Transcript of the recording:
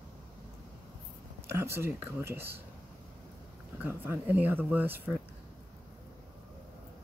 Absolutely gorgeous. I can't find any other words for it.